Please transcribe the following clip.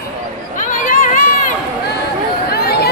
¡Vamos, Johan!